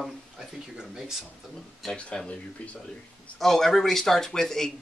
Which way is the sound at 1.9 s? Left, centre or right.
Left.